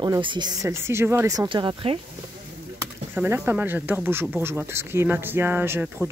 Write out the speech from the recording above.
On a aussi celle-ci. Je vais voir les senteurs après. Ça m'a l'air pas mal, j'adore Bourjois. Tout ce qui est maquillage, produits.